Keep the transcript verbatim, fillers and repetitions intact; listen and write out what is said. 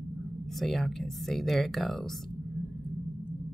So y'all can see, there it goes.